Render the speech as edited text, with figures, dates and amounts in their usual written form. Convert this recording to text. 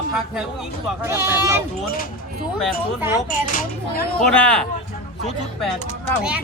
คักแถวอุ้งอิงบอกคักแถว890 806โคนา008 9 6